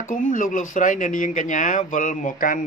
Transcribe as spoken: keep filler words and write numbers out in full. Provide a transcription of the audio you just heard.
គមន៍លោកលោកស្រីអ្នកនាងកញ្ញាវិលមកកាន់។